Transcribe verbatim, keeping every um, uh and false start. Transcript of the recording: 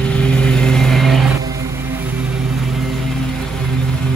(no speech)